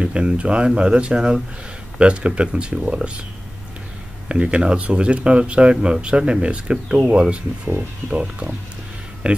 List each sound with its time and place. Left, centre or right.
0.0 s speech: right
4.3 s speech: right